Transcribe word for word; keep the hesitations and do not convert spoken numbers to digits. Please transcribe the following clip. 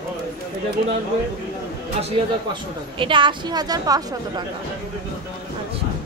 এটা গুণ আসবে আশি হাজার পাঁচশো টাকা। এটা আশি হাজার পাঁচশত টাকা। আচ্ছা।